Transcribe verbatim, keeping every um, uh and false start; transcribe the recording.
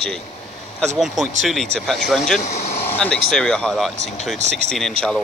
G. Has a one point two litre petrol engine, and exterior highlights include sixteen inch alloy.